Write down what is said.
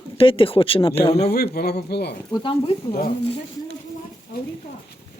Пити хоче, напевно. Ні, вона випила, вона попила. Отам випила, ну, значить, не напила. Ауріка.